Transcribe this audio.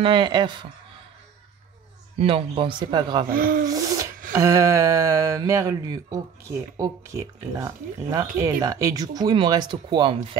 A un F. Non, bon, c'est pas grave alors. Merlu, ok, là, là et là. Et du coup, il me reste quoi en fait?